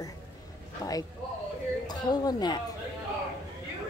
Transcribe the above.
By Colinette.